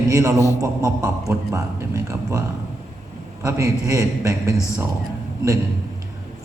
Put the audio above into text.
นี้เราลองมาปรับบทบาทได้ไหมครับว่า พระพิเทศแบ่งเป็นสองหนึ่ง